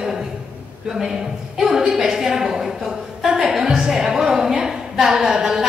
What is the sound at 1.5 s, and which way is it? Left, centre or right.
A woman's voice, centre.